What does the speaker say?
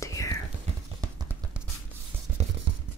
Here.